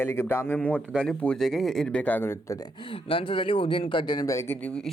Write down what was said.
ಬ್ರಾಹ್ಮಿ ಮುಹೂರ್ತದಲ್ಲಿ ಪೂಜೆಗೆ ಇರಬೇಕಾಗಿರುತ್ತದೆ. ನಂತರದಲ್ಲಿ ಊದಿನ ಕಡ್ಡಿಯನ್ನು ಬೆಳಗಿದ್ದೀವಿ.